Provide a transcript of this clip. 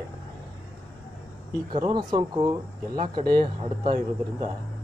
ಈ ಕರೋನಾ ಸೋಂಕು ಎಲ್ಲ ಕಡೆ ಹರಡ್ತಾ ಇರೋದರಿಂದ.